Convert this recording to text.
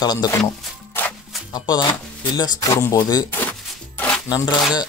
கலந்துக்கணும். அப்போ தான் பில்லர்ஸ் போடும்போது நன்றாக.